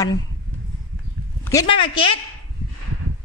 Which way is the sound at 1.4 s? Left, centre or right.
Centre.